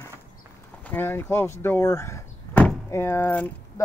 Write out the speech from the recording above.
And you close the door, and